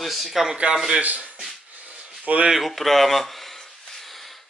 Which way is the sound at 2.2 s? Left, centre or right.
Right.